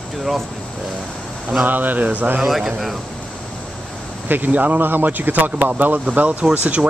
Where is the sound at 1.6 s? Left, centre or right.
Right.